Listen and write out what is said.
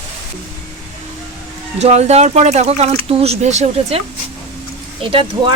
জল দেওয়ার পরে দেখো কেমন তুষ ভেসে উঠেছে। এটা ধোয়ার।